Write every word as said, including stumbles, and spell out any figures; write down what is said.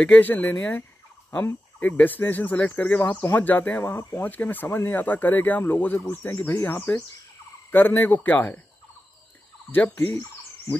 Vacation लेनी है, हम एक डेस्टिनेशन सेलेक्ट करके वहाँ पहुँच जाते हैं। वहाँ पहुँच के हमें समझ नहीं आता करे क्या, हम लोगों से पूछते हैं कि भाई यहाँ पे करने को क्या है, जबकि मुझे।